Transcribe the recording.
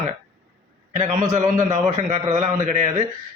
ஏன்னா கமல் சார் வந்து அந்த அபார்ஷன் காட்டுறதெல்லாம் வந்து கிடையாது.